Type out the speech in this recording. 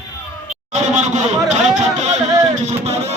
మనకు చాలా చక్కగా వివరించి చెప్పారు.